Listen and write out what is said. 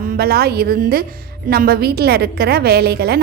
நம்மளாக இருந்து நம்ம வீட்டில் இருக்கிற வேலைகளை.